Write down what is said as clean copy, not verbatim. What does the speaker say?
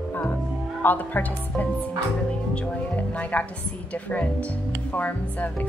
All the participants seemed to really enjoy it, and I got to see different forms of